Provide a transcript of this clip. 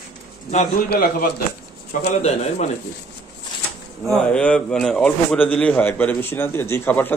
না, দুই বেলা খাবার দেয়, সকালে দেয় না, এর মানে কি? না, এ মানে অল্প করে দিলেই হয়, একবারে বেশি না দিয়ে যে খাবারটা।